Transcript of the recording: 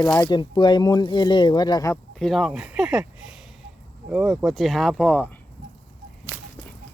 หลายจนเปื่อยมุนเอเล่เวิดแล้วครับ พี่น้อง โอ้ยกว่าสิหาพ่อ